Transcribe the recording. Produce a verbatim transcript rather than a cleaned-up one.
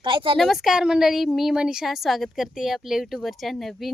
काय चाललंय? नमस्कार मंडळी, मी मनीषा स्वागत करते आपल्या यूट्यूबवरच्या नवीन.